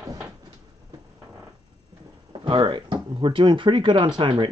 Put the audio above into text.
All right, we're doing pretty good on time right